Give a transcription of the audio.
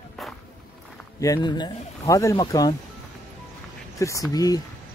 لأن هذا المكان ترسي بيه.